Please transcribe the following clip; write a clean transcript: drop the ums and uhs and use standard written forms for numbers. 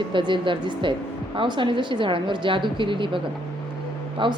तजेलदार दिसत आहेत. पावसाने जशी झाडांवर जादू केलेली बघा. पावसा.